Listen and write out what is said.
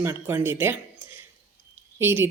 ಮಾಡ್ಕೊಂಡಿದ್ದೆ ಈ ರೀತಿ.